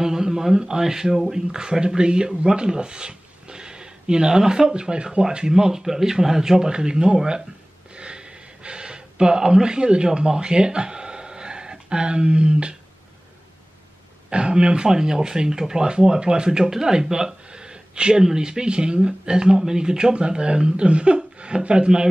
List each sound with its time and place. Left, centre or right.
0.0 s speech: centre
7.9 s gasp: right
14.3 s speech: right
14.9 s speech: centre